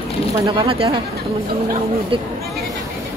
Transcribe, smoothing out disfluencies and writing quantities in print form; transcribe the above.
Banyak banget ya teman-teman yang mau mudik.